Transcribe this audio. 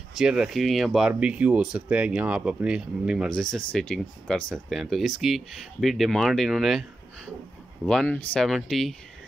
Chair रखी हुई हैं, बारबेक्यू हो सकते हैं या आप अपनी अपनी मर्ज़ी से सीटिंग कर सकते हैं। तो इसकी भी डिमांड इन्होंने 170।